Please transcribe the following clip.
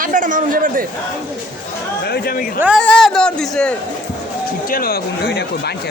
বেটা মানুষ এবার দে। এই, এই, দৌড় দিছে। ছুটছে। এটা কই বাঞ্চা।